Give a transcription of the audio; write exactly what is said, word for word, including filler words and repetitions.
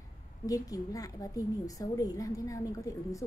nghiên cứu lại và tìm hiểu sâu để làm thế nào mình có thể ứng dụng.